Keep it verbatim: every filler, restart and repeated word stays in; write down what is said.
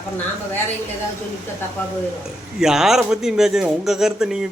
அப்புறம் நாம் வேற எங்களை ஏதாவது சொல்லிவிட்டா தப்பாக போயிடும். யாரை பற்றியும் பேசுங்க, உங்கள் கருத்தை நீங்கள்.